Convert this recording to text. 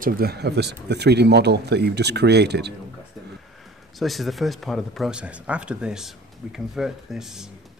Of the 3D model that you've just created. So this is the first part of the process. After this, we convert this.